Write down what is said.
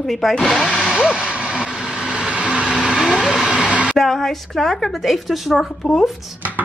Niet bij gedaan. Nou, hij is klaar. Ik heb het even tussendoor geproefd.